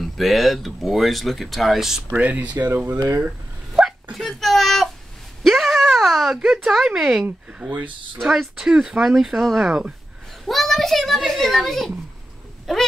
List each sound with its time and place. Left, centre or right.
0.0 s speech: centre
2.1 s speech: centre
3.7 s a sound: centre
7.6 s speech: right
8.2 s speech: centre